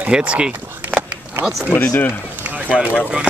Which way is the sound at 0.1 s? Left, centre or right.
Right.